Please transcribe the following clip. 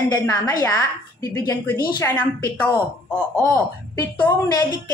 And then mamaya, bibigyan ko din siya ng 7. Oo, 7 medication.